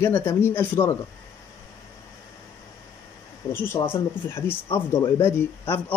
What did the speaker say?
الجنة 80,000 درجة. الرسول صلى الله عليه وسلم يقول في الحديث: أفضل عبادي.